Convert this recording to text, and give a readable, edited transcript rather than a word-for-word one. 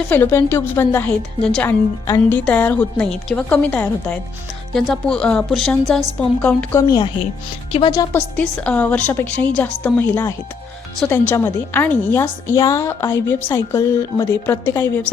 Fallopian tubes बंद आहेत, ज्यांचे अंडी तयार होत नाहीत किंवा कमी तयार होत आहेत, ज्यांचा पुरुषांचा स्पर्म काउंट कमी आहे किंवा ज्या 35 वर्षापेक्षाही जास्त महिला आहेत, सो त्यांच्यामध्ये आणि या IVF सायकलमध्ये प्रत्येक IVF.